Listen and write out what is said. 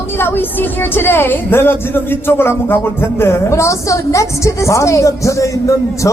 Only that we see here today, 내가 지금 이쪽을 한번 가볼 텐데 but also next to the stage. 반대편에 있는.